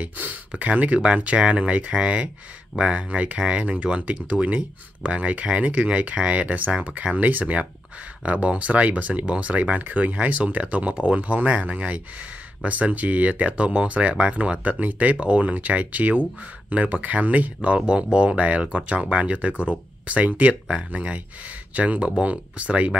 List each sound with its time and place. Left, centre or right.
0.0 s speech: right
7.2 s speech: right